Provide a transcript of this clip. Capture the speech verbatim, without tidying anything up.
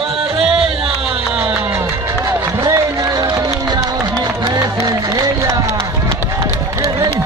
La reina, reina de la trilla dos mil trece, ella es reina.